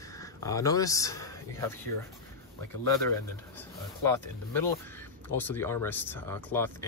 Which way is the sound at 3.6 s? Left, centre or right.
Centre.